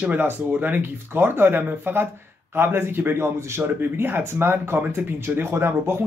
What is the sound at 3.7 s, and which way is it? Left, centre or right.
Speech, right.